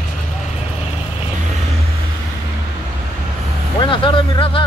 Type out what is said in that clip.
Buenas tardes, mi raza,